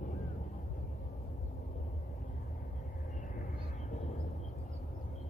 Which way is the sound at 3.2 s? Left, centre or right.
Left.